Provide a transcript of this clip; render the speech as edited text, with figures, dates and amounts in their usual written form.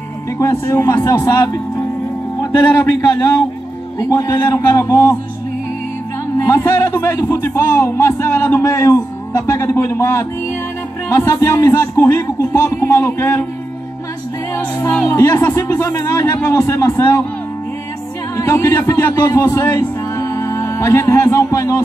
Quem conheceu o Marcel sabe o quanto ele era brincalhão, o quanto ele era um cara bom. Marcel era do meio do futebol, Marcel era do meio da pega de boi no mato. Marcel tinha amizade com o rico, com o pobre, com o maloqueiro. E essa simples homenagem é para você, Marcel. Então eu queria pedir a todos vocês pra gente rezar um Pai Nosso.